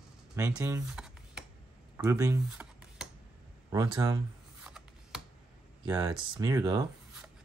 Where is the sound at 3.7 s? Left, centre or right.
Centre.